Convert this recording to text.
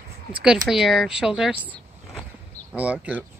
It's good for your shoulders. I like it.